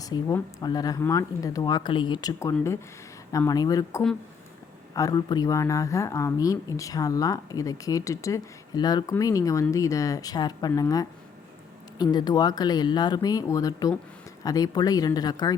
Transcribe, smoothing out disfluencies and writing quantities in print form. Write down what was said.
செய்வோம். வல்ல ரஹ்மான் இந்த துவாக்களை ஏற்றுக்கொண்டு நம் அனைவருக்கும் அருள் புரிவானாக. ஆமீன். இன்ஷா அல்லாஹ். இதை கேட்டுட்டு எல்லாருக்குமே நீங்கள் வந்து இதை ஷேர் பண்ணுங்கள். இந்த துவாக்களை எல்லாருமே ஓதட்டும். அதே போல் 2 ரக்காய்.